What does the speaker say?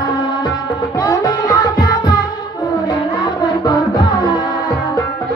Demi agama ku rela berkorban.